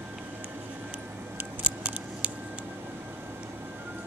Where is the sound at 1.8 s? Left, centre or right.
Right.